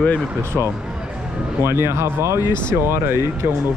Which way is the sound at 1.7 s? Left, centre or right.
Right.